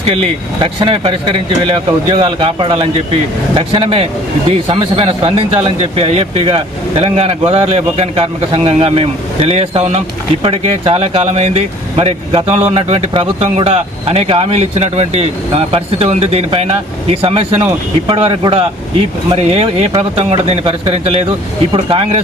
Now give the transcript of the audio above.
తీసుకెళ్లి తక్షణమే పరిష్కరించి వీళ్ళ యొక్క ఉద్యోగాలు కాపాడాలని చెప్పి, తక్షణమే ఈ సమస్య పైన స్పందించాలని చెప్పి ఐఎఫ్టీగా తెలంగాణ గోదావరి బొగ్గుగని కార్మిక సంఘంగా మేము తెలియజేస్తా ఉన్నాం. ఇప్పటికే చాలా కాలమైంది. మరి గతంలో ఉన్నటువంటి ప్రభుత్వం కూడా అనేక హామీలు ఇచ్చినటువంటి పరిస్థితి ఉంది. దీనిపైన ఈ సమస్యను ఇప్పటి వరకు కూడా మరి ఏ ప్రభుత్వం కూడా దీన్ని పరిష్కరించలేదు. ఇప్పుడు కాంగ్రెస్.